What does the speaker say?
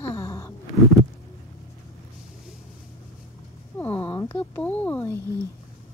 Oh, good boy.